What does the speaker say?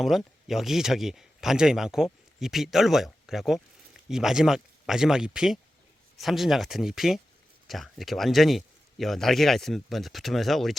나물은 여기저기 반점이 많고 잎이 넓어요. 그래갖고 이 마지막 잎이 삼진장 같은 잎이 자 이렇게 완전히 날개가 있으면서 붙으면서 우리.